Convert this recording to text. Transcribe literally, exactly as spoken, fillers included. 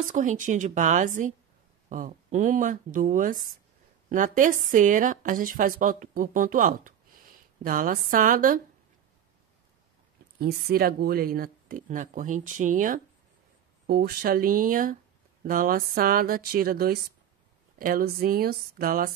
Correntinhas de base, ó, uma, duas. Na terceira, a gente faz o ponto alto. Dá a laçada, insira a agulha aí na, na correntinha, puxa a linha, dá a laçada, tira dois elozinhos, dá a laçada.